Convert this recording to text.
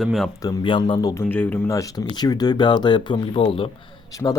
Yaptım. Bir yandan da oduncu evrimini açtım. İki videoyu bir arada yapıyorum gibi oldu. Şimdi adam